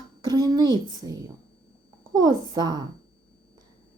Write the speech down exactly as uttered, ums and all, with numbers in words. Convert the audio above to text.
Криницею? Коза.